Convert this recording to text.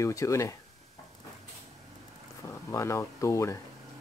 Lưu trữ này, Vanuatu này.